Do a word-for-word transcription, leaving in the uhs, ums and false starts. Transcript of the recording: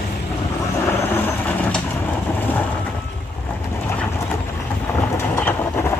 (no speech)